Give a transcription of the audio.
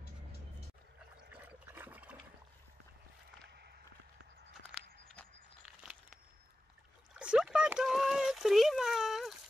Super toll, prima.